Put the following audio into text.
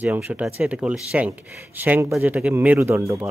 যে অংশটা আছে এটাকে বলে শ্যাঙ্ক, শ্যাঙ্ক বা যেটাকে মেরুদণ্ড।